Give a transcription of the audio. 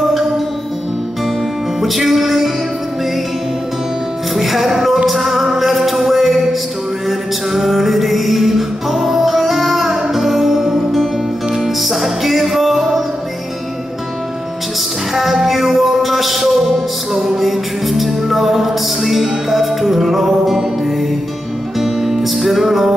Would you leave with me if we had no time left to waste or an eternity? All I know is I'd give all of me just to have you on my shoulder, slowly drifting off to sleep after a long day. It's been a long